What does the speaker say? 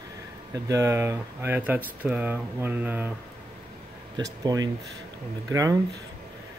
And I attached one test point on the ground.